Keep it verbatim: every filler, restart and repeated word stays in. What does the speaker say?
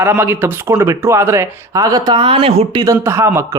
ಆರಾಮಾಗಿ ತಪ್ಪಿಸ್ಕೊಂಡು ಬಿಟ್ರು. ಆದರೆ ಆಗ ತಾನೇ ಹುಟ್ಟಿದಂತಹ ಮಕ್ಕಳು.